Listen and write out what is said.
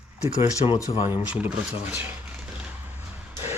Tylko jeszcze mocowanie musimy dopracować.